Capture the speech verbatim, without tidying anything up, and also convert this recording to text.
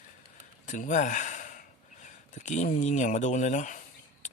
ถึงว่า ตะกี้มันยิงอย่างมาโดนเลยเนาะ